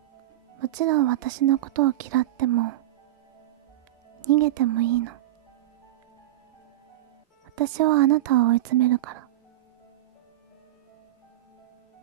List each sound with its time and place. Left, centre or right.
0.6 s speech: right
4.2 s speech: right
7.5 s speech: right